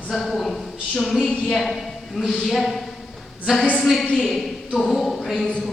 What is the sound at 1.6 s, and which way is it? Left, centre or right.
A woman's voice, centre.